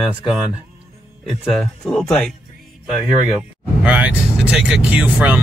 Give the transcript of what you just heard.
Mask on. It's a little tight, but here we go. All right, to take a cue from